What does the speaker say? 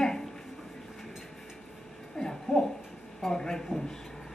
Ia, cool. Called Red Post.